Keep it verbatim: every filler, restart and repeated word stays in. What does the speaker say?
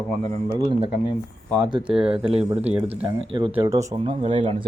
வந்த நண்பர்கள் இந்த கன்றையும் பார்த்து தெ தெளிவுபடுத்தி எடுத்துட்டாங்க. இருபத்தேழு ரூபா சொன்னோம், விலையில் அனுசரித்து.